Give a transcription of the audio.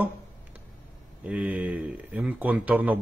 Un contorno.